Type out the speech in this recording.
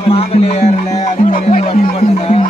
மாங்கல்யம் ஏறல, அது மாதிரி வழி பண்ணுங்க.